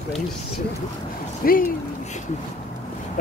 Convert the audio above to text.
Face.